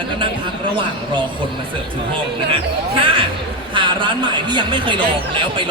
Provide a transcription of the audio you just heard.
แล้วก็นั่งพักระหว่างรอคนมาเสิร์ฟถึงห้องนะฮะห้าหาร้านใหม่ที่ยังไม่เคยลองแล้วไป